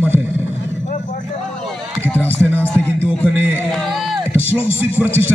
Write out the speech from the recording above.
মাঠে। এক্ষেত্রে আসতে না আসতে কিন্তু ওখানে একটা স্লো সুইপ করার চেষ্টা।